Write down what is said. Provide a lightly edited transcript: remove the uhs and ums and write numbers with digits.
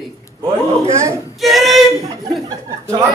Boy. Okay. Get him!